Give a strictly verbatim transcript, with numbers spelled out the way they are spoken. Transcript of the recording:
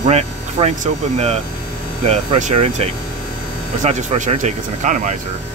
Cranks open the, the fresh air intake. It's not just fresh air intake, it's an economizer.